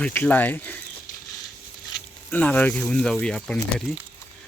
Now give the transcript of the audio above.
भेटला आहे नारळ, घेऊन जाऊया आपण घरी.